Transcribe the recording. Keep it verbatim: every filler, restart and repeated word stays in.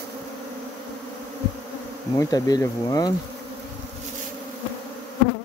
Muita abelha voando.